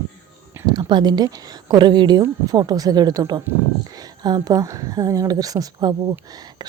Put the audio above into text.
അപ്പോൾ അതിന്റെ കുറേ വീഡിയോയും ഫോട്ടോസൊക്കെ എടുത്തു കേട്ടോ. അപ്പോൾ ഞങ്ങളുടെ ക്രിസ്മസ് ബാബു.